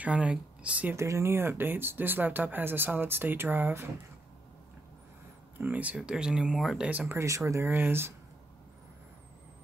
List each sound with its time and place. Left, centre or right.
0.0 s speech: centre
0.9 s speech: right
5.6 s speech: centre
6.8 s speech: centre
7.2 s speech: right
7.6 s speech: right